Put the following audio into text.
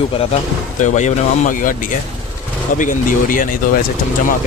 करा था। तो भाई अपने मामा की गाड़ी है, अभी गंदी हो रही है, नहीं तो वैसे चमचमा के।